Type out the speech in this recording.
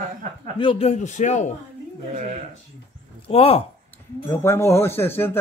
Meu Deus do céu. Ó. Meu pai morreu em 60.